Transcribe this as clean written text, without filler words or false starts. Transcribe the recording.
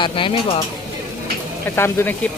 าดไหนไม่บอก ไปตามดูในคลิป